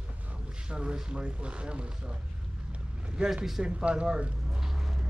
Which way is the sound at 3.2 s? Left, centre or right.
Centre.